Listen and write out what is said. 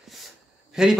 फेरि।